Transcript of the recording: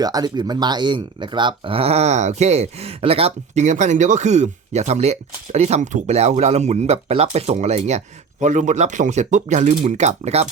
อันอื่นๆมันมาเองนะครับโอเคนั่นแหละครับสิ่งสำคัญอย่างเดียวก็คือ อย่าทำเละอันนี้ทำถูกไปแล้วเวลาเราหมุนแบบไปรับไปส่งอะไรอย่างเงี้ยพอเรารับส่งเสร็จปุ๊บอย่าลืมหมุนกลับนะครับ